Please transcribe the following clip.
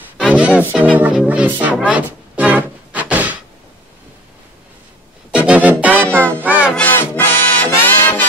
And you didn't see me what you said, right? Yeah.